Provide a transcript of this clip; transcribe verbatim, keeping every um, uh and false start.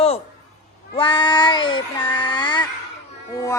กไหว้พระ หัว